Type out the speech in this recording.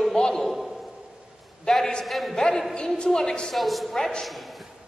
Model that is embedded into an Excel spreadsheet.